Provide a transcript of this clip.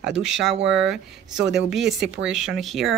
I do shower. So there will be a separation here.